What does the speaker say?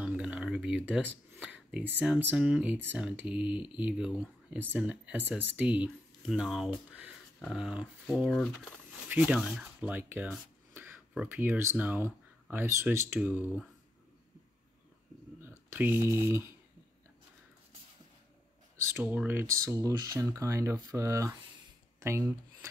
I'm gonna review this. The Samsung 870 EVO is an SSD now. For a few time, like for a few years now, I've switched to three storage solution kind of thing.